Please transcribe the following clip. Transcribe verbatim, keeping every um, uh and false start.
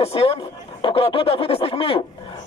ΣΥΕΜ που κρατούνται αυτή τη στιγμή.